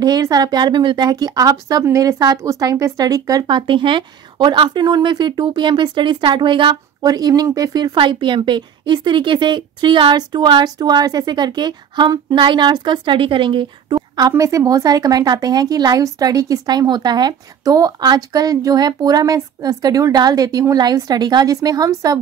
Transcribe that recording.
ढेर सारा प्यार भी मिलता है कि आप सब मेरे साथ उस टाइम पे स्टडी कर पाते हैं। और आफ्टरनून में फिर 2 PM पे स्टडी स्टार्ट होएगा और इवनिंग पे फिर 5 PM पे। इस तरीके से 3 hours, 2 hours, 2 hours ऐसे करके हम 9 आवर्स का स्टडी करेंगे। तो आप में से बहुत सारे कमेंट आते हैं कि लाइव स्टडी किस टाइम होता है, तो आजकल जो है पूरा मैं स्केड्यूल डाल देती हूँ लाइव स्टडी का, जिसमें हम सब।